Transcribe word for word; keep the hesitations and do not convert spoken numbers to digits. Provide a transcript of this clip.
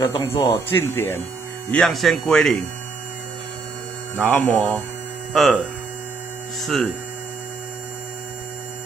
的动作进点一样，先归零，然后磨二四。